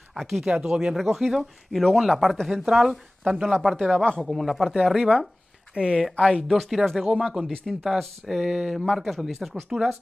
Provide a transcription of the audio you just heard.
Aquí queda todo bien recogido y luego en la parte central, tanto en la parte de abajo como en la parte de arriba, hay dos tiras de goma con distintas marcas, con distintas costuras.